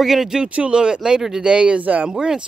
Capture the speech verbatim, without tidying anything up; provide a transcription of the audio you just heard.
We're gonna do too a little bit later today is um, we're in.